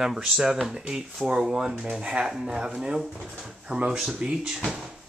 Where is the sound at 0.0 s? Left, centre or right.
Centre.